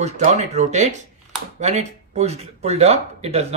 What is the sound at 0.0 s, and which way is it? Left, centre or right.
A man's voice, right.